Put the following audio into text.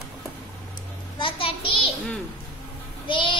1.